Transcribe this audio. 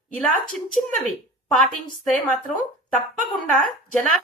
ఇలా చిన్న చిన్నవి పాటిస్తే మాత్రం తప్పకుండా జనాలు.